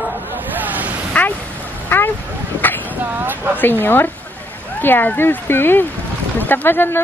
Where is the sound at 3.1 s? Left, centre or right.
Right.